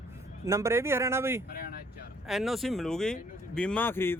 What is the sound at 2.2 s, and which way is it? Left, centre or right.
Speech, centre.